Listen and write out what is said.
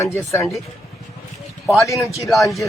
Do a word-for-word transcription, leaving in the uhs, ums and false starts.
Launch చేస్తా అండి. పాలి నుంచి లాంచ్.